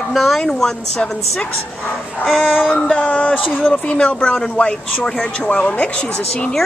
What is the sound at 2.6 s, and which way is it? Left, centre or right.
Speech, left.